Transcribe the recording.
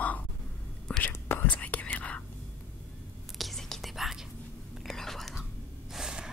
Où je pose ma caméra, qui c'est qui débarque? Le voisin.